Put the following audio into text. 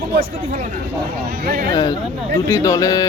দুটি দলে।